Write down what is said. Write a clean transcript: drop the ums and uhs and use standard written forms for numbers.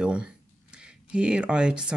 Here I decided